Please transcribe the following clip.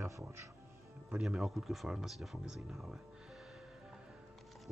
Forge. Weil die haben mir auch gut gefallen, was ich davon gesehen habe.